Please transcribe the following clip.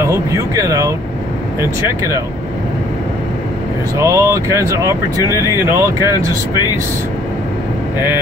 I hope you get out and check it out. There's all kinds of opportunity and all kinds of space.